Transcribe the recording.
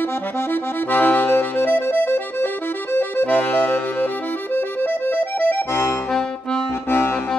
(no speech)